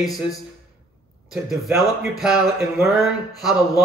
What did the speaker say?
Basis to develop your palate and learn how to love.